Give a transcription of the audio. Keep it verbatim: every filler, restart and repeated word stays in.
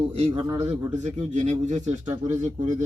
এই ঘটনাটা যে ঘটেছে কেউ জেনে বুঝে চেষ্টা করে যে করে।